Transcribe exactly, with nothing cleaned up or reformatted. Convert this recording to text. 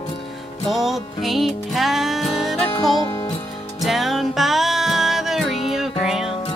Old Paint had a colt down by the Rio Grande.